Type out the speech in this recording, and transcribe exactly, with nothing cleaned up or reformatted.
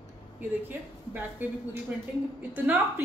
ये देखिए बैक पे भी पूरी प्रिंटिंग, इतना।